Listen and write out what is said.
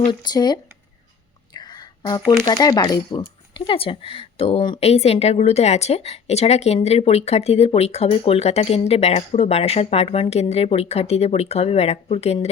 হচ্ছে কলকাতার বারুইপুর, ঠিক আছে। তো এই সেন্টারগুলোতে আছে। এছাড়া কেন্দ্রের পরীক্ষার্থীদের পরীক্ষা হবে কলকাতা কেন্দ্রে, ব্যারাকপুর ও বারাসাত পার্ট 1 কেন্দ্রের পরীক্ষার্থীদের পরীক্ষা হবে ব্যারাকপুর কেন্দ্রে।